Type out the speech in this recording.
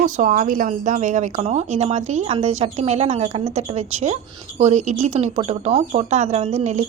So ஆவியில் வந்து தான் வேக வைக்கணும். இந்த மாதிரி அந்த சட்டி மேலே நாங்கள் கண்ணுத்தட்டு வச்சு ஒரு இட்லி துணி போட்டுக்கிட்டோம். போட்டால் அதில் வந்து நெல்லி.